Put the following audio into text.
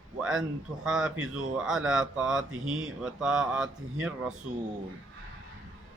Ve en tuhafizu ala taatihi ve taatihi rasul.